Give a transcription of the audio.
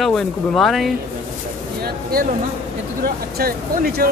क्या हुआ इनको, बीमार हैं ये? ये लो ना, ये तो थोड़ा अच्छा है। वो नीचे।